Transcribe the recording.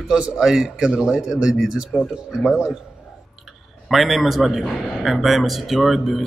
Because I can relate and I need this product in my life. My name is Vadim, and I am a CTO at